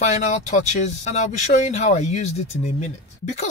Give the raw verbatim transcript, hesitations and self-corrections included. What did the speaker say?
Final touches, and I'll be showing how I used it in a minute. Because